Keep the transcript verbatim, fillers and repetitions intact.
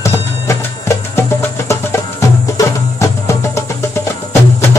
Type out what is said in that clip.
(no speech)